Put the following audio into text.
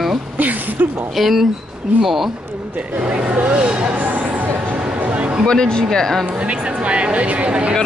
In the mall. In mall. What did you get, Anna? That makes sense why I have no idea what you're talking I got